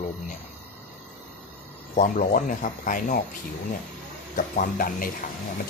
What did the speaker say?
ลมเนี่ย ความร้อนนะครับ ภายนอกผิวเนี่ย กับความดันในถังเนี่ยมัน